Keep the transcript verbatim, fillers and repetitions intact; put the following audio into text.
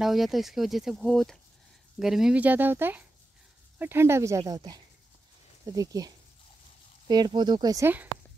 हो जाता है, इसकी वजह से बहुत गर्मी भी ज़्यादा होता है और ठंडा भी ज़्यादा होता है। तो देखिए पेड़ पौधों को ऐसे।